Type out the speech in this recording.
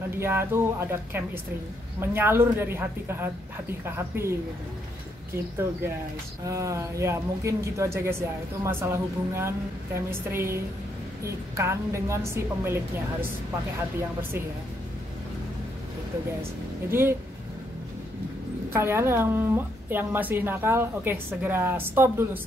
Dia tuh ada chemistry menyalur dari hati ke hati, hati ke hati gitu. Gitu guys. Ya mungkin gitu aja guys ya. Itu masalah hubungan chemistry ikan dengan si pemiliknya, harus pakai hati yang bersih ya. Gitu guys. Jadi kalian yang masih nakal, oke, segera stop dulu.